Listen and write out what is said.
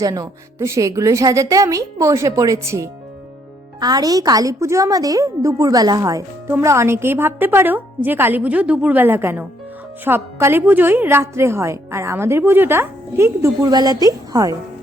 তো সেগুলো সাজাতে আমি বসে পড়েছি। আর এই কালী পুজো আমাদের দুপুরবেলা হয়। তোমরা অনেকেই ভাবতে পারো যে কালী পুজো দুপুরবেলা কেন? সব কালী পুজোই রাত্রে হয়, আর আমাদের পুজোটা ঠিক দুপুরবেলাতেই হয়।